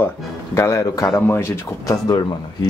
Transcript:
Galera, o cara manja de computador, mano. E